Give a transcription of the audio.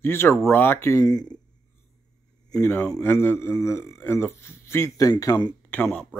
These are rocking, you know, and the feet thing come up,